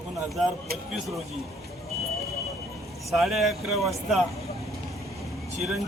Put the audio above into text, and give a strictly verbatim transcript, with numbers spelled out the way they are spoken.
दोन हजार पंचवीस रोजी साडे अकरा वाजता चिरंजीव.